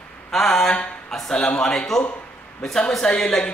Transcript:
Hai, Assalamualaikum. Bersama saya lagi.